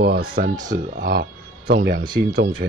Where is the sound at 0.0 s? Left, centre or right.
Right.